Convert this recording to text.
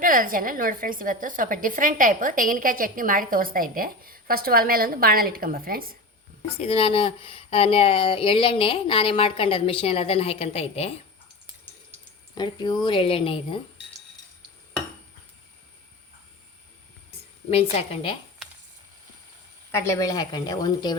Channel ನೋಡಿ friends, ಇವತ್ತು ಸ್ವಲ್ಪ ಡಿಫ್ರೆಂಟ್ ಟೈಪ್ ತೆಂಗಿನಕಾಯಿ ಚಟ್ನಿ ಮಾಡಿ ತೋರಿಸ್ತಾ ಇದ್ದೆ. ಫಸ್ಟ್ ಒಲೆ ಮೇಲೆ ಒಂದು ಬಾಣಲೆ ಇಟ್ಕೊಂಬ ಫ್ರೆಂಡ್ಸ್. ಇದು ನಾನು ಎಳ್ಳೆಣ್ಣೆ ನಾನೇ ಮಾಡ್ಕೊಂಡದ್ದು ಮಿಷಿನಲ್ಲಿ, ಅದನ್ನು ಹಾಕಂತ ಇದ್ದೆ. ನೋಡಿ, ಪ್ಯೂರ್ ಎಳ್ಳೆಣ್ಣೆ ಇದು. ಮೆಣಸು ಹಾಕೊಂಡೆ, ಕಡಲೆಬೇಳೆ ಹಾಕೊಂಡೆ, 1 ಟೇಬಲ್.